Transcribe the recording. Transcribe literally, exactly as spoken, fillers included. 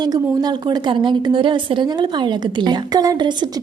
ഞങ്ങൾക്ക് മൂന്നാൾക്കും കൂടെ കറങ്ങാൻ കിട്ടുന്ന ഒരു അവസരം ഞങ്ങൾ പാഴാക്കത്തില്ല. Colour dress.